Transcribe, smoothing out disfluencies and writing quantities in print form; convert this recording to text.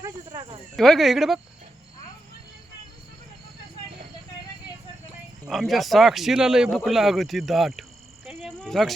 होय का? इकडे बघ. आमच्या साक्षीला लय भूक लागती दाट. साक्षी.